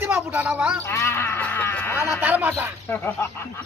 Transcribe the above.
போட்டானாவா? நான் தரமாட்டேன்.